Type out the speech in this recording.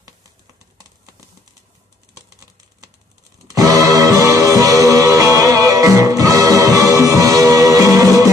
(no speech)